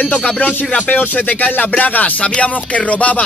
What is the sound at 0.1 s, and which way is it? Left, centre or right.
Speech, left.